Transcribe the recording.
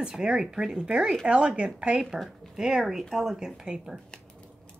It's very pretty, very elegant paper. Very elegant paper.